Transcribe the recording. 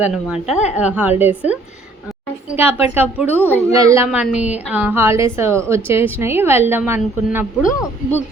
అనమాట హాలిడేస్. ఇంకా అప్పటికప్పుడు వెళ్దామని హాలిడేస్ వచ్చేసినాయి, వెళ్దాం అనుకున్నప్పుడు బుక్.